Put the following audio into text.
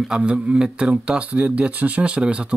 Mettere un tasto di accensione sarebbe stato.